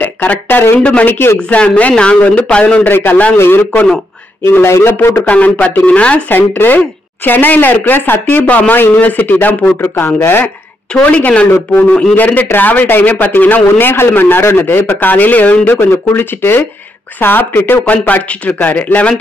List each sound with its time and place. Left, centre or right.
0.0 s speech: left
1.5 s a man's voice: left
5.2 s a man's voice: left
10.9 s a man's voice: left
15.8 s a man's voice: left